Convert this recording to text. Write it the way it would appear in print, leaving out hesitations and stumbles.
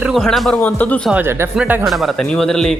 ಎಲ್ರಿಗೂ ಹಣ ಬರುವಂಥದ್ದು ಸಹಜ, ಡೆಫಿನೆಟ್ ಆಗಿ ಹಣ ಬರುತ್ತೆ. ನೀವು ಅದರಲ್ಲಿ.